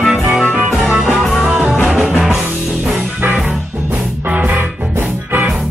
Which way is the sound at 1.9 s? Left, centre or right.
Centre.